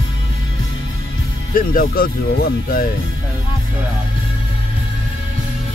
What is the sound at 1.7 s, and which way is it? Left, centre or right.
Speech, left.